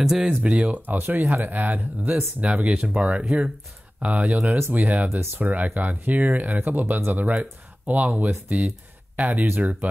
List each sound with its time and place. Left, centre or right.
0.0 s speech: centre
0.4 s speech: right
0.9 s speech: right
2.4 s speech: right
3.3 s speech: centre
4.0 s speech: right
4.5 s speech: right
4.7 s speech: right